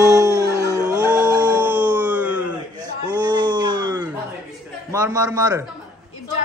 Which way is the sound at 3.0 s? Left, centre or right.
Centre.